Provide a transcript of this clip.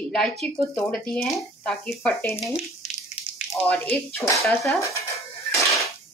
इलायची को तोड़ दिए हैं ताकि फटे नहीं। और एक छोटा सा।